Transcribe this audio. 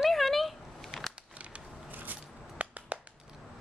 Come here, honey.